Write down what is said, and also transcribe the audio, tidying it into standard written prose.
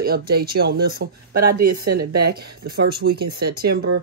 Update you on this one, but I did send it back the first week in September.